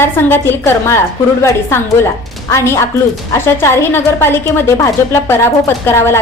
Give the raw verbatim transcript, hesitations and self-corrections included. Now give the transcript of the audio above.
मतदारसंघातील करमाळा, कुर्डुवाडी, सांगोला आणि अकलूज अशा चारही नगरपालिकेमध्ये भाजपला पराभव पत्करावा लागला.